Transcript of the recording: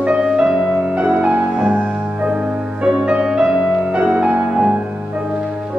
(no speech)